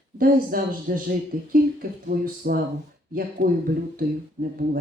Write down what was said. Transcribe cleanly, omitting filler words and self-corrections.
Дай завжди жити тільки в твою славу, якою б лютою не була.